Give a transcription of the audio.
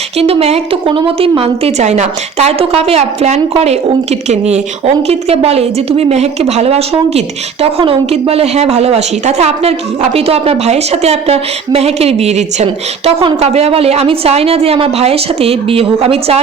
কিন্তু মেহেক তো কোনো মতেই মানতে চায় না। তাই তো কাব্যা প্ল্যান করে অঙ্কিতকে নিয়ে। অঙ্কিতকে বলে যে তুমি মেহেককে ভালোবাসো অঙ্কিত? তখন অঙ্কিত বলে হ্যাঁ ভালোবাসি, তাতে আপনার কি? আপনি তো আপনার ভাইয়ের সাথে আপনার মেহেকের বিয়ে দিচ্ছেন। তখন কাব্যা বলে আমি চাই না যে আমার ভাইয়ের সাথে বিয়ে হোক, আমি চাই।